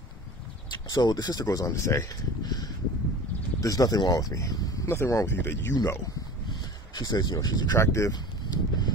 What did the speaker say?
So the sister goes on to say, there's nothing wrong with me. Nothing wrong with you that you know. She says, you know, she's attractive.